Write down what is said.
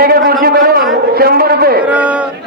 खुर्ची करून 100 रुपये. तर.